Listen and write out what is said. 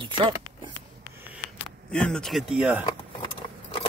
The truck. And let's get the